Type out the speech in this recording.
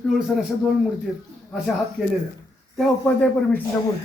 पिवळसर अशा दोन मूर्ती आहेत, अशा हात केलेल्या त्या उपाध्याय परमेश्वरीच्या मूर्ती.